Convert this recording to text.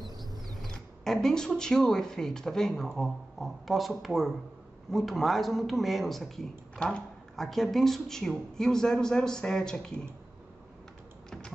É bem sutil o efeito, tá vendo? Ó, ó, posso pôr muito mais ou muito menos aqui, tá? Aqui é bem sutil. E o 007 aqui.